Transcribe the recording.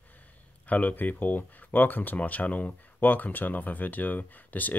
Hello people, welcome to my channel, welcome to another video. This